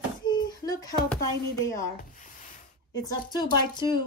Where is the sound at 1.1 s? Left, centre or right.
Centre.